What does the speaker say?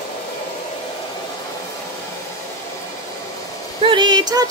Brody, touch.